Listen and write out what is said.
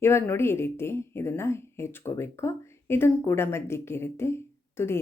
ಇವಾಗ ನೋಡಿ, ಈ ರೀತಿ ಇದನ್ನು ಹೆಚ್ಕೋಬೇಕು. ಇದನ್ನು ಕೂಡ ಮಧ್ಯಕ್ಕೆ ಈ ರೀತಿ ತುದಿ.